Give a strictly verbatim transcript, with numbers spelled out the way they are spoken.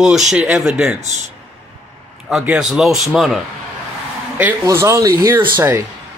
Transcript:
Bullshit evidence against Los Munna. It was only hearsay.